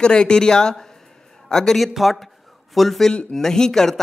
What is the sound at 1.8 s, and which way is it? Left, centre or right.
Speech, centre.